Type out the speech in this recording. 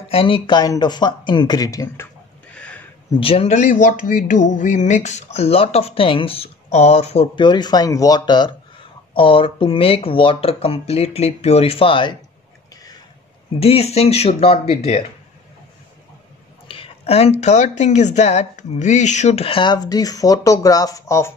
Any kind of an ingredient. Generally what we do, we mix a lot of things or for purifying water or to make water completely purify. These things should not be there. And third thing is that we should have the photograph of